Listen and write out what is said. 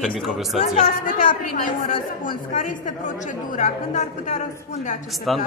Termin conversația. Când ați putea primi un răspuns? Care este procedura? Când ar putea răspunde aceste?